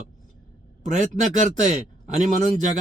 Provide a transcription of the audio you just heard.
प्रयत्न करतंय आणि म्हणून जगा.